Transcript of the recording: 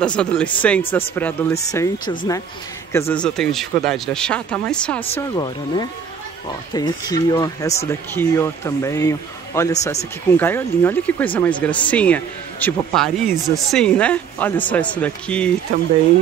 Das adolescentes, das pré-adolescentes, né? Que às vezes eu tenho dificuldade de achar, tá mais fácil agora, né? Ó, tem aqui, ó, essa daqui, ó, também, ó. Olha só essa aqui com gaiolinha, olha que coisa mais gracinha. Tipo Paris, assim, né? Olha só essa daqui também.